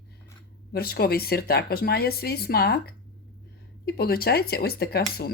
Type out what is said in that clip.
Вершковий сир також має свій смак. І виходить ось така суміш.